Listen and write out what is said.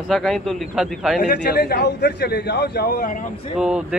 ऐसा कहीं तो लिखा दिखाई नहीं दिया। चले जाओ उधर, चले जाओ, जाओ आराम से। तो।